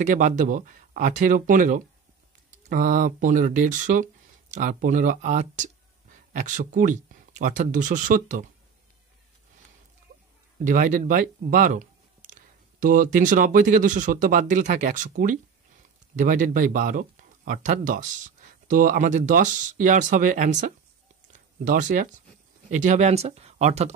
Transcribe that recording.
থেকে বাদ দেবো 18 15, 15 150 আর 15 8 120, অর্থাৎ 270 ডিভাইডেড বাই 12। তো 390 থেকে 270 বাদ দিলে থাকে 120 ডিভাইডেড বাই 12, অর্থাৎ 10। তো আমাদের 10 ইয়ার্স হবে অ্যান্সার, 10 ইয়ার্স এটি হবে অ্যান্সার। অর্থাৎ।